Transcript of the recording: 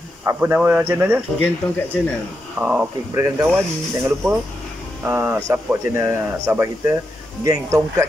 Apa nama channelnya? Geng Tongkat Channel. Okey, kepada kawan-kawan jangan lupa support channel sahabat kita, Geng Tongkat.